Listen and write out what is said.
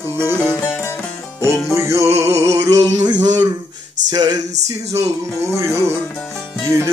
Olmuyor, olmuyor, sensiz olmuyor. Yine.